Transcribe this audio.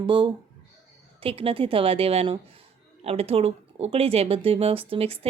બહુ થીક નથી થવા દેવાનું. આપણે થોડુંક ઉકળી જાય, બધી વસ્તુ મિક્સ થઈ.